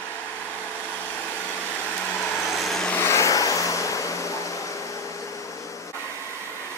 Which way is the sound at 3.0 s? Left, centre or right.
Left.